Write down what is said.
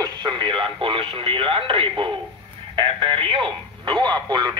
99.000, Ethereum 20.